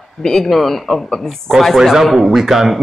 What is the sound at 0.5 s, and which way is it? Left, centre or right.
Speech, centre.